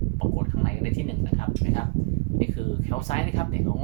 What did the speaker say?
ประกวดข้างในได้ที่หนึ่งนะครับเห็นไหมครับนี่คือแคลไซต์นะครับเนี่ยเขา